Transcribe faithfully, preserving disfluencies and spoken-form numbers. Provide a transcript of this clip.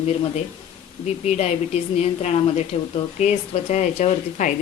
कोथिंबीरमध्ये बी P, diabetes नियंत्रणामध्ये ठेवतं. केस, त्वचा याच्यावरती फायदे.